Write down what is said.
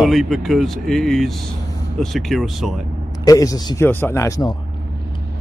Only because it is a secure site. It is a secure site. No, it's not.